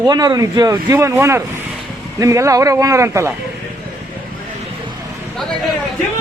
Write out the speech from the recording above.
Owner, ನಿಮ್ಮ Jeevan owner, ನಿಮಗೆಲ್ಲ ಅವರೇ ಓನರ್ ಅಂತಲ್ಲ.